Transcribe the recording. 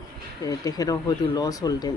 তেখেতৰ হয়তো লছ হ'লহেঁতেন।